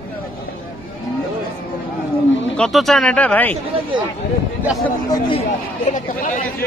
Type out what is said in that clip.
কত চান এটা ভাই?